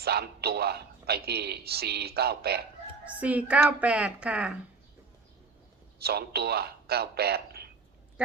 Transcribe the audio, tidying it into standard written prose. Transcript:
สามตัวไปที่ 498 498ค่ะ สองตัว 98